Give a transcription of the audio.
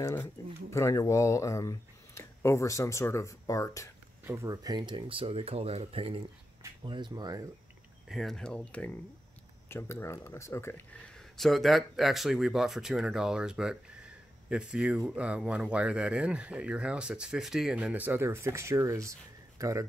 Anna? Mm-hmm. Put on your wall over some sort of art, over a painting. So they call that a painting. Why is my handheld thing jumping around on us? Okay. So that actually we bought for $200, but if you want to wire that in at your house, that's $50. And then this other fixture is got a